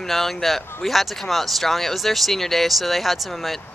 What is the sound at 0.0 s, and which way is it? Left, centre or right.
A man's voice, centre.